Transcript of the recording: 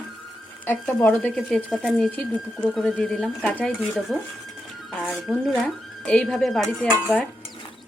একটা বড় দেখে তেজপাতা নিয়েছি, দু টুকরো করে দিয়ে দিলাম, কাঁচাই দিয়ে দেবো। আর বন্ধুরা, এইভাবে বাড়িতে একবার।